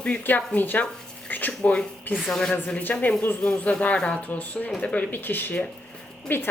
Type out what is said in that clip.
Büyük yapmayacağım. Küçük boy pizzalar hazırlayacağım. Hem buzluğunuzda daha rahat olsun hem de böyle bir kişiye bir